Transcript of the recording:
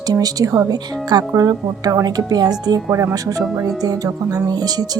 মিষ্টি হবে। কাঁকরোলের পুরটা অনেকে পেঁয়াজ দিয়ে করে। আমার শ্বশুরবাড়িতে যখন আমি এসেছি।